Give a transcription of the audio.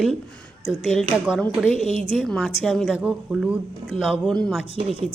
তো তেলটা গরম করে এই যে মাছে আমি দেখো হলুদ লবণ মাখিয়ে রেখেছি।